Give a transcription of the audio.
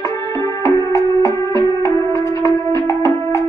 (no speech)